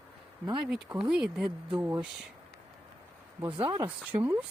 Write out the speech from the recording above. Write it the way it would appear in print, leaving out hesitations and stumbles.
Навіть коли йде дощ. Бо зараз чомусь.